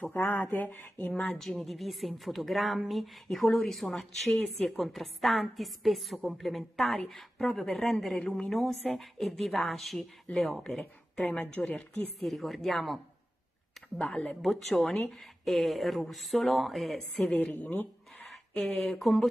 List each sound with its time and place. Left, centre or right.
0.2 s speech: left
1.2 s speech: centre
10.3 s speech: left
10.7 s speech: centre
11.5 s speech: left
12.2 s speech: centre
13.9 s speech: left
14.4 s speech: centre
17.6 s speech: left
18.8 s speech: centre